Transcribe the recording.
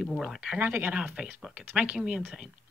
People were like, I got to get off Facebook. It's making me insane.